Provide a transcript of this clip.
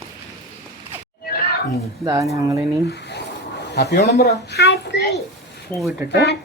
ഇതാ ഞങ്ങളിനി ഹാപ്പി ഓണം പറ. പൂവിട്ടിട്ട്.